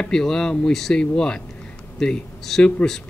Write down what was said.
Scapula, and we see what? The supraspinatus.